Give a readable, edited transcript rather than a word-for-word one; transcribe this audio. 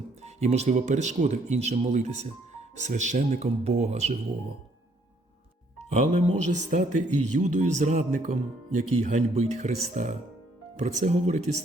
І, можливо, перешкодив іншим молитися, священником Бога живого. Але може стати і Юдою зрадником, який ганьбить Христа. Про це говорить.